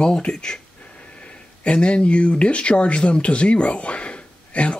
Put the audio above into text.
Voltage. And then you discharge them to zero, and